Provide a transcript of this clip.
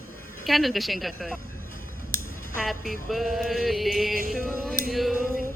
Candle कशें करता? Happy birthday to you.